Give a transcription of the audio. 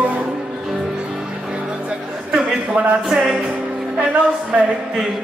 Tëmit ku mënatseky, en nos mekti.